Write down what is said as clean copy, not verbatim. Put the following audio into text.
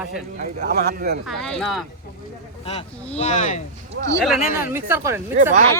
আমার হাতে দেন। না, এলে নেন, মিক্সার করেন, মিক্সার।